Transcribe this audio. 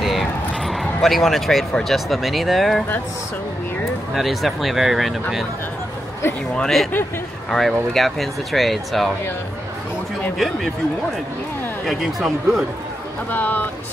What do you want to trade for? Just the mini there? That's so weird. That is definitely a very random pin. You want it? All right, well, we got pins to trade, so. Yeah. So what you gonna get me if you want it? Yeah. You gotta give me something good. About.